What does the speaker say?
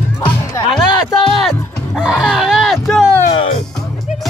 Arrête, arrête, arrête.